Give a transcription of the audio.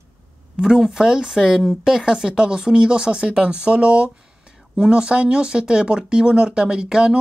Braunfels, en Texas, Estados Unidos, hace tan solo unos años. Este deportivo norteamericano.